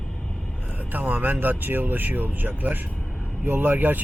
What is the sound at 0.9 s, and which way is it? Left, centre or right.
Speech, right.